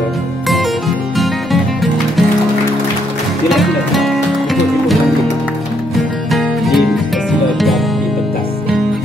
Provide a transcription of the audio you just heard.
Sila, sila, sila. Jemput, jemput Tuan Jim. Jim, persilakan di pentas.